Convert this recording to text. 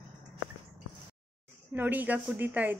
ನೋಡಿ, ಈಗ ಕುದೀತಾ ಇದೆ.